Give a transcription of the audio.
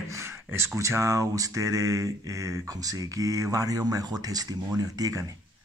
Escucha usted conseguir varios mejor testimonios, dígame.